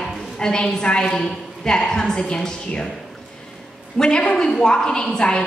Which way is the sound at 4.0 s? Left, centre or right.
Centre.